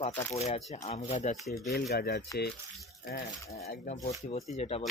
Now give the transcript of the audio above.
পাতা পড়ে আছে, আম গাছ আছে, বেল গাছ আছে, হ্যাঁ একদম ভর্তি ভর্তি, যেটা বলে।